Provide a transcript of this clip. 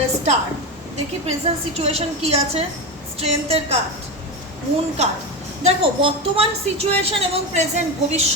Star. দেখি present situation কি আছে। স্ট্রেংথের card, moon card. দেখো, বর্তমান সিচুয়েশন এবং প্রেজেন্ট ভবিষ্যৎ।